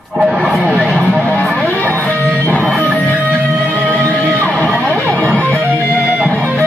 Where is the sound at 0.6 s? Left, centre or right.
Right.